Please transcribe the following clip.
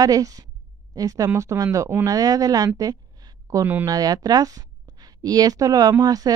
Pares. Estamos tomando una de adelante con una de atrás y esto lo vamos a hacer.